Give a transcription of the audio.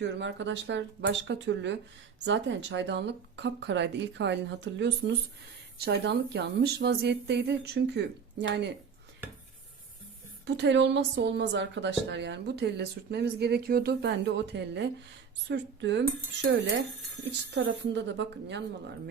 Diyorum arkadaşlar. Başka türlü zaten çaydanlık kapkaraydı, ilk halini hatırlıyorsunuz. Çaydanlık yanmış vaziyetteydi. Çünkü yani bu tel olmazsa olmaz arkadaşlar. Yani bu telle sürtmemiz gerekiyordu. Ben de o telle sürttüm. Şöyle iç tarafında da bakın yanmalar.